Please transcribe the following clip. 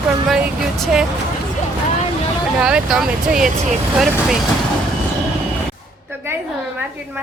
પણ મળી ગયું છે અને હવે તો અમે જઈએ છીએ ઘર પે. તો ગાઈઝ, અમે માર્કેટમાં.